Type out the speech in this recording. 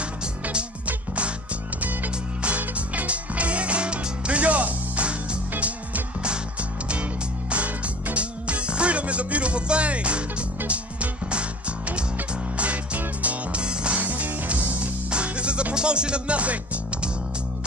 New York. Freedom is a beautiful thing. This is a promotion of nothing.